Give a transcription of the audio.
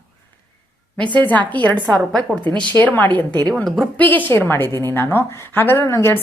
Message ಹಾಕಿ 2000 ರೂಪಾಯಿ ಕೊಡ್ತೀನಿ, share ಮಾಡಿ ಅಂತೇಳಿ ಒಂದು ಗ್ರೂಪಿಗೆ ಶೇರ್ ಮಾಡಿದ್ದೀನಿ ನಾನು. ಹಾಗಾದರೆ ನನಗೆ ಎರಡು.